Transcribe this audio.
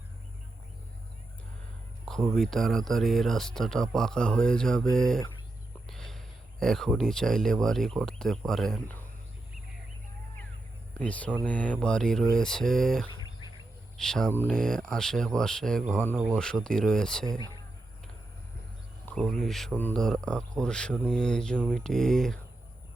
খুবই তাড়াতাড়ি রাস্তাটা পাকা হয়ে যাবে। এখনই চাইলে বাড়ি করতে পারেন। পিছনে বাড়ি রয়েছে, সামনে আশেপাশে ঘন বসতি রয়েছে। খুবই সুন্দর আকর্ষণীয় এই জমিটি।